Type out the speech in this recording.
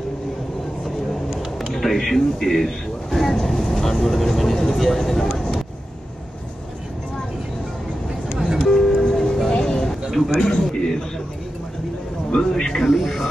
Station is ආණ්ඩුවට වෙන මිනිස්සු තියාගෙන. Dubai is Burj Khalifa.